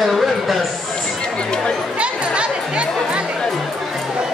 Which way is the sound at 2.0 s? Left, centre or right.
Right.